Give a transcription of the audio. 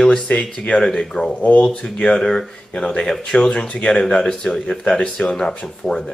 Estate together, they grow old together, you know, they have children together, if that is still an option for them.